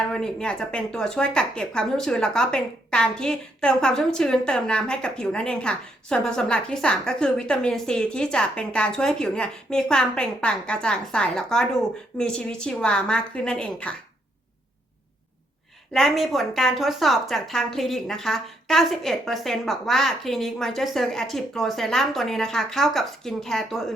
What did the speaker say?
ลูรอนิกเนี่ยจะเป็นตัวช่วยกักเก็บความชุ่มชื้น แล้วก็เป็นการที่เติมความชุ่มชื้น เติมน้ำให้กับผิวนั่นเองค่ะ ส่วนผสมหลักที่ 3 ก็คือวิตามินซีที่จะเป็นการช่วยให้ผิวเนี่ยมีความเปล่งปลั่งกระจ่างใส แล้วก็ดูมีชีวิตชีวามากขึ้นนั่นเองค่ะ และมีผลการทดสอบจากทางคลินิกนะคะ 91%บอกว่า Clinique Moisture Silk Active Glow Serum ตัวนี้นะคะ เข้ากับสกินแคร์ตัว